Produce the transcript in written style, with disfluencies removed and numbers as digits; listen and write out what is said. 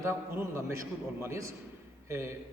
Onunla meşgul olmalıyız.